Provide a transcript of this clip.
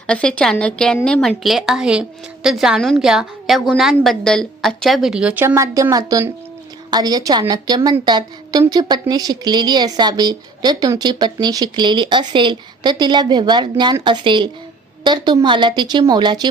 असे चाणक्यांनी म्हटले आहे. तर जाणून घ्या या गुणांबद्दल आजच्या व्हिडिओच्या माध्यमातून. आर्य चाणक्य म्हणतात, तुमची पत्नी शिकलेली असावी. जर तुमची पत्नी शिकलेली असेल तर तिला व्यवहार ज्ञान असेल तर तुम्हाला तिची मोलाची.